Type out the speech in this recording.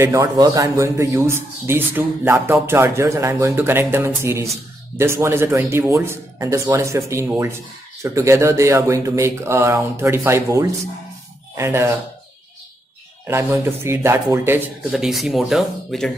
Did not work, I'm going to use these two laptop chargers and I'm going to connect them in series. This one is a 20 volts and this one is 15 volts. So together they are going to make around 35 volts, and I'm going to feed that voltage to the DC motor, which in